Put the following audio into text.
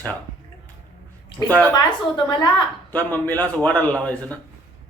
इतकं बाळस होतं मला. तुझ्या मम्मीला असं वाढायला लावायचं ना.